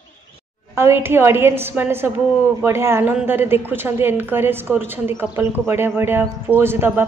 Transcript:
ଆଉ ଏଇଠି ଅଡ଼ିଏନ୍ସ ମାନେ ସବୁ ବଢ଼ିଆ ଆନନ୍ଦରେ ଦେଖୁଛନ୍ତି, ଏନକରେଜ୍ କରୁଛନ୍ତି କପଲକୁ ବଢ଼ିଆ ବଢ଼ିଆ ପୋଜ୍ ଦେବା।